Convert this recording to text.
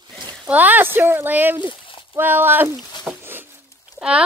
Well, that's short-lived. Well, I